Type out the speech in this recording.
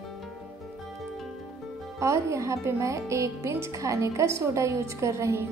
और यहाँ पे मैं 1 पिंच खाने का सोडा यूज कर रही हूँ।